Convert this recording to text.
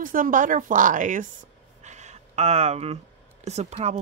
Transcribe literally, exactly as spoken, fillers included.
Some butterflies. Um, so probably.